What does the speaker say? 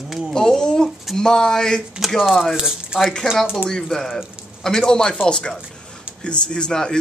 Oh my god. I cannot believe that. I mean, oh my false god. He's not.